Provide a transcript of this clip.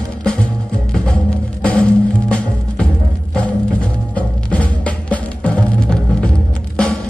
(no speech)